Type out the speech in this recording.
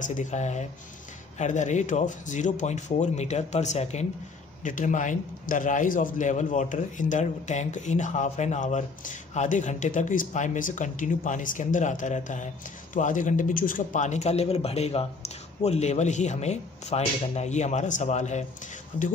से दिखाया है। At the rate of 0.4 metre per second determine the rise of level water in the tank in half an hour. आधे घंटे तक इस पाइप में से कंटिन्यू पानी इसके अंदर आता रहता है, तो आधे घंटे में जो उसका पानी का लेवल बढ़ेगा वो लेवल ही हमें फाइंड करना है, ये हमारा सवाल है। अब देखो।